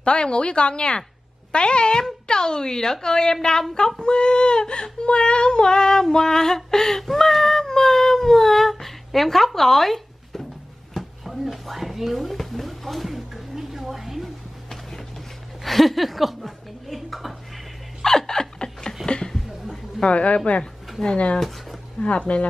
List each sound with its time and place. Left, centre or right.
0.0 s a woman's voice: left
2.2 s child singing: left
7.1 s cat: centre
11.0 s drawer open or close: centre
12.4 s a sound: centre
14.7 s a sound: centre
18.0 s a sound: centre
20.1 s speech: left
21.4 s speech: centre
22.0 s speech: left